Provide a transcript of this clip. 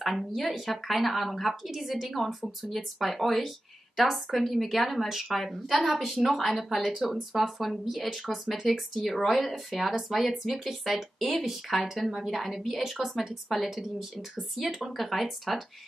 An mir. Ich habe keine Ahnung. Habt ihr diese Dinger und funktioniert es bei euch? Das könnt ihr mir gerne mal schreiben. Dann habe ich noch eine Palette und zwar von BH Cosmetics, die Royal Affair. Das war jetzt wirklich seit Ewigkeiten mal wieder eine BH Cosmetics Palette, die mich interessiert und gereizt hat.